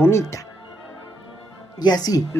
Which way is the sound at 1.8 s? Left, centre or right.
Left.